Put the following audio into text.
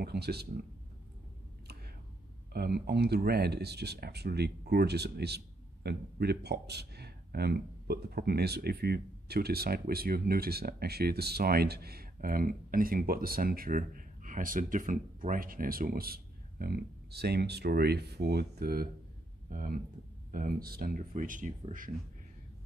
Consistent. On the red, it's just absolutely gorgeous. It really pops. But the problem is, if you tilt it sideways, you'll notice that actually the side, anything but the center, has a different brightness almost. Same story for the standard Full HD version.